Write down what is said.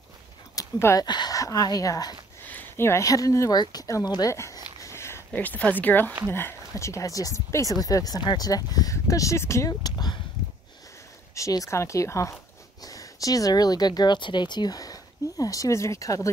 But anyway, I headed into work in a little bit. There's the fuzzy girl. I'm gonna let you guys just basically focus on her today because she's cute. She is kind of cute, huh? She's a really good girl today, too. Yeah, she was very cuddly.